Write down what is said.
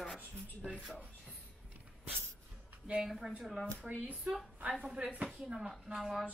Eu acho, 22 dólares. E aí no Point Orlando foi isso. Aí comprei esse aqui na loja.